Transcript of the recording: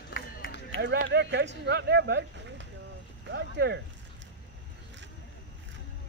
Hey, right there, Casey. Right there, babe. Right there.